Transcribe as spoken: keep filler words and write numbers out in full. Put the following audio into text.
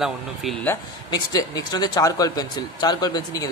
ஒன்றும் ஃபீல் இல்லை. Next next வந்து charcoal pencil. Charcoal pencil நீங்கள்.